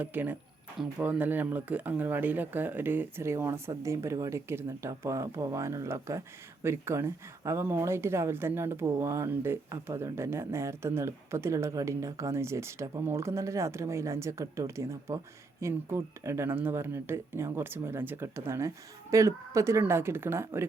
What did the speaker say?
ഒക്കെയാണ്. അപ്പോൾ ഇന്നലെ നമ്മൾക്ക് അംഗൻവാടിയിലൊക്കെ ഒരു ചെറിയ ഓണസദ്യയും പരിപാടിയൊക്കെ ഇരുന്നിട്ട് അപ്പോൾ പോകാനുള്ളതൊക്കെ ഒരുക്കമാണ്. അപ്പോൾ മോളായിട്ട് രാവിലെ തന്നെ അങ്ങോട്ട് പോകാനുണ്ട്. അപ്പോൾ അതുകൊണ്ട് തന്നെ നേരത്തെ എളുപ്പത്തിലുള്ള കടി ഉണ്ടാക്കാമെന്ന് വിചാരിച്ചിട്ട്. അപ്പോൾ മോൾക്ക് നല്ല രാത്രി മൈലാഞ്ചിയൊക്കെ ഇട്ട് കൊടുത്തിരുന്നു. അപ്പോൾ എനിക്കും ഇടണം എന്ന് പറഞ്ഞിട്ട് ഞാൻ കുറച്ച് മൈലാഞ്ചിയൊക്കെ ഇട്ടതാണ്. അപ്പോൾ എളുപ്പത്തിൽ ഉണ്ടാക്കിയെടുക്കണ ഒരു